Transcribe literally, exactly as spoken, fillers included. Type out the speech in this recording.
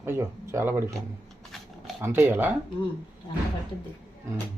అయ్యో, చాలా పడిపోయింది. అంత వేయాలా? ఉమ్, ఎంత పట్టిద్ది. ఉమ్.